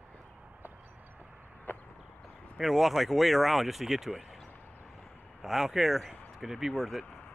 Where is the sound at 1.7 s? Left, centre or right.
Left.